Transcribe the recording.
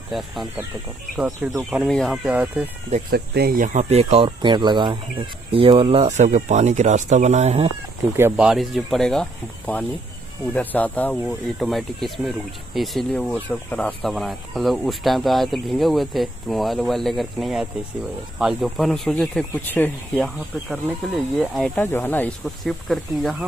स्नान करते करते। तो फिर दोपहर में यहाँ पे आए थे, देख सकते हैं यहाँ पे एक और पेड़ लगाए हैं। ये वाला सबके पानी के रास्ता बनाए हैं, क्योंकि अब बारिश जो पड़ेगा पानी उधर से आता है वो ऑटोमेटिक इसमें रुक जाए, इसीलिए वो सब का रास्ता बनाए थे। मतलब उस टाइम पे आए थे भीगे हुए थे तो मोबाइल वोबाइल लेकर के नहीं आए थे, इसी वजह से। आज दोपहर में सोचे थे कुछ यहाँ पे करने के लिए, ये ऐटा जो है ना इसको शिफ्ट करके यहाँ।